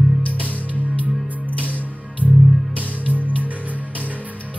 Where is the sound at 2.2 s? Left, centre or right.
Right.